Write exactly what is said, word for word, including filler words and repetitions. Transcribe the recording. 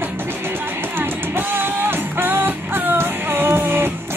Oh, oh, oh, oh.